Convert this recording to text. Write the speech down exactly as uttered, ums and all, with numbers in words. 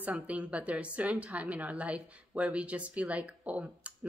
Something, but there's a certain time in our life where we just feel like, oh,